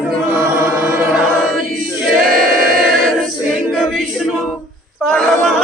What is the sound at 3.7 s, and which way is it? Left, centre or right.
Choir, centre.